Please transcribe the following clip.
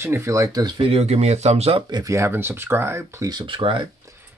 If you like this video, give me a thumbs up. If you haven't subscribed, please subscribe.